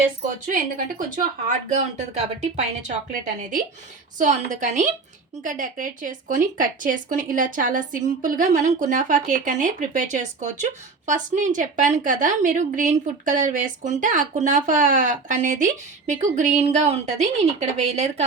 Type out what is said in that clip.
చేసుకోవచ్చు, ఎందుకంటే కొంచెం హార్డ్గా ఉంటుంది కాబట్టి పైన చాక్లెట్ అనేది. సో అందుకని ఇంకా డెకరేట్ చేసుకొని కట్ చేసుకొని ఇలా చాలా సింపుల్గా మనం కునాఫా కేక్ అనేది ప్రిపేర్ చేసుకోవచ్చు. ఫస్ట్ నేను చెప్పాను కదా, మీరు green food colour వేసుకుంటే ఆ కునాఫా అనేది మీకు గ్రీన్గా ఉంటుంది. నేను ఇక్కడ వేయలేదు.